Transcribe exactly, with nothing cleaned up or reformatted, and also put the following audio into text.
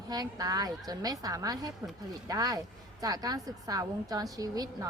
แห้งตาย จนไม่สามารถให้ผลผลิตได้ จากการศึกษาวงจรชีวิตหนอน